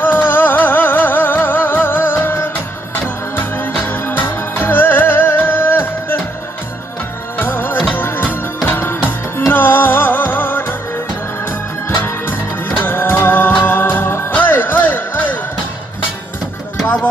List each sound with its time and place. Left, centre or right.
0.0 s music: left
3.3 s music: left
7.3 s music: left
12.0 s music: left